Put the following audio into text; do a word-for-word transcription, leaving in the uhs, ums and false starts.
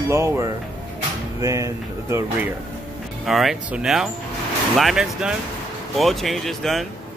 Lower than the rear. All right, so now alignment's done, oil change is done.